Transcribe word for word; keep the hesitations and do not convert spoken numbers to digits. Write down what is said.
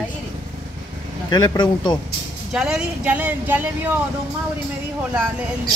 ¿Qué le preguntó? Ya le di, ya le, ya le vio don Mauri, me dijo la, le, el,